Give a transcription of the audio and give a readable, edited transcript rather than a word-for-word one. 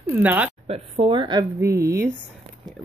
Not, but 4 of these.